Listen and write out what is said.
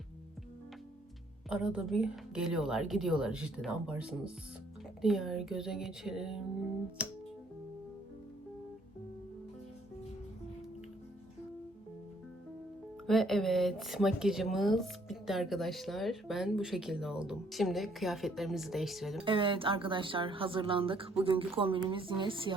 Arada bir geliyorlar, gidiyorlar işte, ne yaparsınız. Diğer göze geçelim. Ve evet, makyajımız bitti arkadaşlar. Ben bu şekilde oldum. Şimdi kıyafetlerimizi değiştirelim. Evet arkadaşlar, hazırlandık. Bugünkü kombinimiz yine siyah.